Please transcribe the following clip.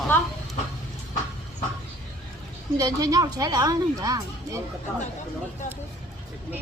Ntshe nyob hauv tsheb lawm.